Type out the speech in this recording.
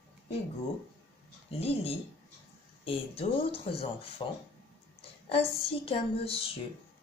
Hugo, Lily et d'autres enfants, ainsi qu'un monsieur.